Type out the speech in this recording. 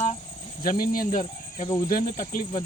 જમીનની અંદર કે ઉધઈની તકલીફ.